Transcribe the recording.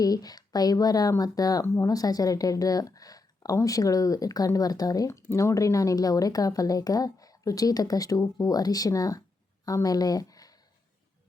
ಫೈಬರ ಮತ್ತು ಮೋನೋಸ್ಯಾಚುರೇಟೆಡ್ ಅಂಶಗಳು ಕಂಡು ಬರ್ತಾವೆ ರೀ. ನೋಡಿರಿ, ನಾನಿಲ್ಲಿ ಅವರೆಕಾಳು ಪಲ್ಯಕ್ಕೆ ರುಚಿಗೆ ತಕ್ಕಷ್ಟು ಉಪ್ಪು, ಅರಿಶಿನ, ಆಮೇಲೆ.